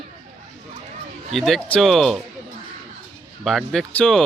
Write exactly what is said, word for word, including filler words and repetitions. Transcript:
কি দেখছো? বাঘ দেখছো?